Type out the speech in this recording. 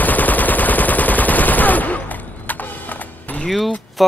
You